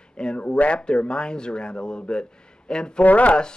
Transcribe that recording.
and wrap their minds around a little bit. And for us,